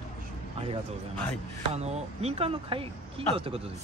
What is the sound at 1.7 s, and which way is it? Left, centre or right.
Speech, right.